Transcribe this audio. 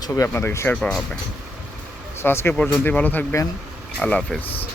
ছবি আপনাদেরকে শেয়ার করা হবে। সো আজকে পর্যন্তই, ভালো থাকবেন, আল্লাহ হাফেজ।